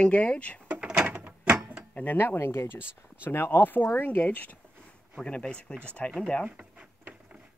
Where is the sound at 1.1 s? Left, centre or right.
Right.